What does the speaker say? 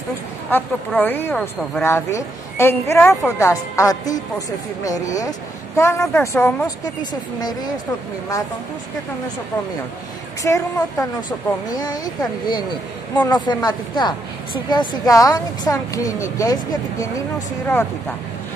Τους από το πρωί ως το βράδυ, εγγράφοντας ατύπως εφημερίες, κάνοντας όμως και τις εφημερίες των τμημάτων τους και των νοσοκομείων. Ξέρουμε ότι τα νοσοκομεία είχαν γίνει μονοθεματικά. Σιγά σιγά άνοιξαν κλινικές για την κοινή νοσηρότητα.